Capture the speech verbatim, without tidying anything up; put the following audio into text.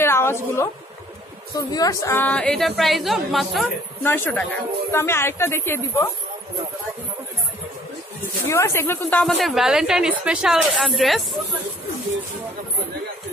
আওয়াজগুলো। তো ভিউয়ার্স, এটার প্রাইসও মাত্র নয়শো টাকা। তো আমি আরেকটা দেখিয়ে দিব। ভিউয়ার্স, এগুলো কিন্তু আমাদের Valentine special dress.